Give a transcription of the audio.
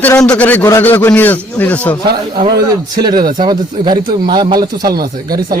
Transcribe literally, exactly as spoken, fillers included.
রাতের অন্ধকারে ঘোড়াগুলো কই নিয়ে নিতেছো? স্যার, আমার ওই যে ছেলেটা যাচ্ছে, আমাদের গাড়ি তো মা- মালের তো চালানো আছে, গাড়ি চালানো।